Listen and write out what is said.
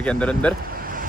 के अंदर अंदर।